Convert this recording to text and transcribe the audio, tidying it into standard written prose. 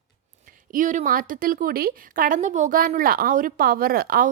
ഈ ഒരു മാറ്റത്തിൽ കൂടി കടന്നു പോകാനുള്ള ആ ഒരു പവർ, ആ